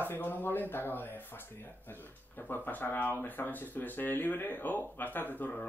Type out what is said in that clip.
Con un golem te acaba de fastidiar. Eso es. Te puedes pasar a un Skaven si estuviese libre o gastarte tu.